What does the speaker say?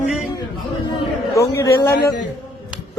Tongi rail লাইনের।